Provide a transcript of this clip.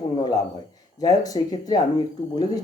পুণ্য লাভ হয়। যাই হোক, সেই ক্ষেত্রে আমি একটু বলে দিচ্ছি।